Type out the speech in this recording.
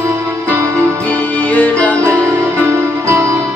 Le oui et l'amen.